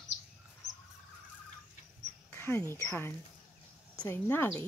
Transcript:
看一看，在那里。